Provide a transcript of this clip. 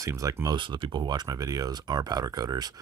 Seems like most of the people who watch my videos are powder coaters.